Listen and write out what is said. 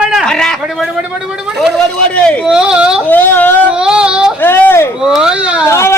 ஓடு ஓடு ஓடு ஓடு ஓ. ஓ. ஓ. ஏய். ஓயா.